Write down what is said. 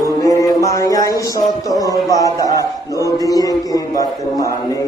মায়াই শত বাধা, নদী কি বাত মানে।